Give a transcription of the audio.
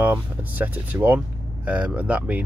And set it to on, and that means